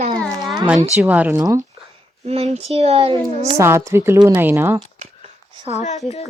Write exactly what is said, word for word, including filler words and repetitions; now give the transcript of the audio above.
మంచివారును మంచివారును సాత్వికులునైన సాత్విక.